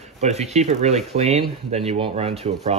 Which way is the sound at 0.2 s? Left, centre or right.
Right.